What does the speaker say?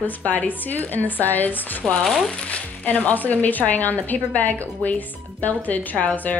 Bodysuit in the size 12. And I'm also gonna be trying on the Paperbag waist belted trouser.